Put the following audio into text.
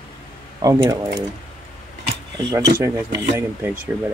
I'll get it later. I was about to show you guys my Megan picture, but